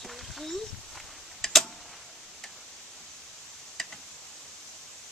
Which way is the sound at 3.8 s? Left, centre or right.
Centre.